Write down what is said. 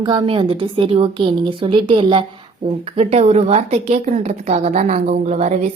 உங்காமே வந்துட்டு சரி ஓகே நீங்கள் சொல்லிட்டே இல்லை, உங்ககிட்ட ஒரு வார்த்தை கேட்கணுன்றதுக்காக தான் நாங்கள் உங்களை வரவே.